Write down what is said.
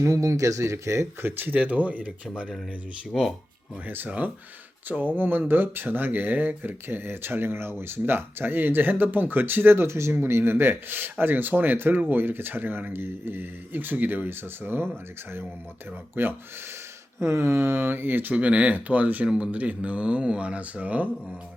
진우분께서 이렇게 거치대도 이렇게 마련을 해주시고 해서 조금은 더 편하게 그렇게 촬영을 하고 있습니다. 자, 이 이제 핸드폰 거치대도 주신 분이 있는데 아직은 손에 들고 이렇게 촬영하는 게 익숙이 되어 있어서 아직 사용은 못 해봤고요. 이 주변에 도와주시는 분들이 너무 많아서.